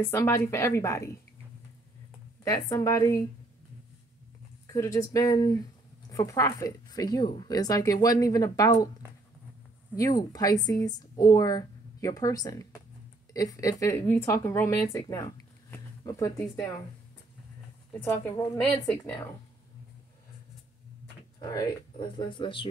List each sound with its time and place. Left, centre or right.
0.0 s speech: centre
2.4 s speech: centre
4.6 s speech: centre
9.9 s speech: centre
18.0 s speech: centre
21.4 s speech: centre